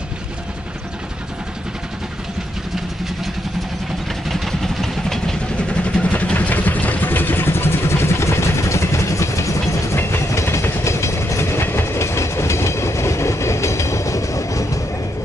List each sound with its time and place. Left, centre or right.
4.3 s vehicle: centre
5.7 s vehicle: centre; by 9.6 s left
9.9 s train: left